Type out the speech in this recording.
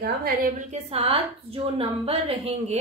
Variable के साथ जो नंबर रहेंगे।